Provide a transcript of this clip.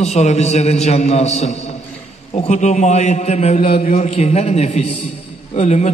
Sonra bizlerin canını alsın. Okuduğum ayette Mevla diyor ki her nefis ölümü